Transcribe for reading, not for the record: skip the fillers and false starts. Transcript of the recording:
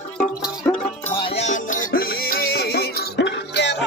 মায়া নদী।